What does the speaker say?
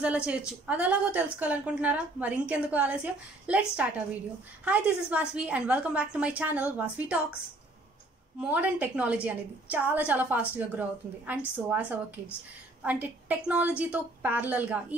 ఎలా చేయొచ్చు, అది ఎలాగో తెలుసుకోవాలనుకుంటున్నారా? మరి ఇంకెందుకు ఆలస్యం, let's start our video. Hi, this is Vasavi and welcome back to my channel Vasavi Talks. Modern technology అనేది చాలా చాలా ఫాస్ట్గా గ్రో అవుతుంది and so as our kids. అంటే టెక్నాలజీతో ప్యారలల్గా.